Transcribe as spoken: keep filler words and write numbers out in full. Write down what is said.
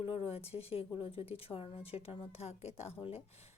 রয়েছে সেগুলো যদি ছড়ানো ছেটানো থাকে তাহলে।